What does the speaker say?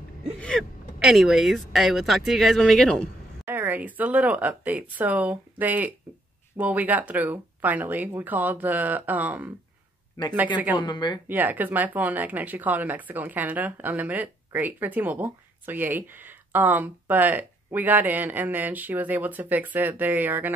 Anyways, I will talk to you guys when we get home. Alrighty, so little update. So we got through finally. We called the Mexican phone number. Yeah, because my phone, I can actually call to Mexico and Canada, unlimited. Great for T-Mobile. So yay. But we got in and then she was able to fix it. They are gonna